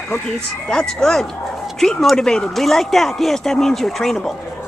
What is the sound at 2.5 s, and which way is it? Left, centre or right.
Speech, centre.